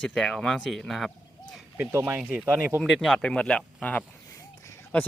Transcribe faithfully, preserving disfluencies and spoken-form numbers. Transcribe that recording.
สิแตกออกมาสินะครับ เป็นตัวไม้สิตอนนี้ผมเด็ดยอดไปหมดแล้วนะครับ